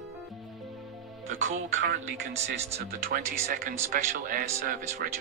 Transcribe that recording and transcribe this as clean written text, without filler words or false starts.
The Corps currently consists of the 22nd Special Air Service Regiment.